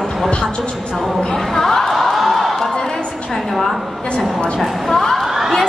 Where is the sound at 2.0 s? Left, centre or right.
Centre.